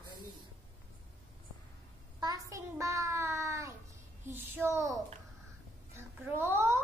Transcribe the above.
Passing by, he saw the crow.